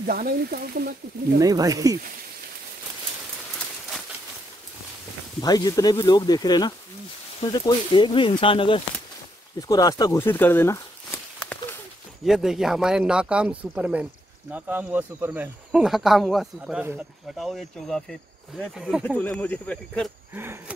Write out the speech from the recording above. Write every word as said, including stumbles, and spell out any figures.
जाना ही नहीं चाहो तो मैं कुछ नहीं। नहीं भाई, भाई जितने भी लोग देख रहे हैं ना, उसमें से कोई एक भी इंसान अगर इसको रास्ता घोषित कर देना। ये देखिए हमारे नाकाम सुपरमैन। नाकाम हुआ सुपरमैन, नाकाम हुआ सुपरमैन। हटाओ ये चौगा फिर तूने मुझे बैठकर।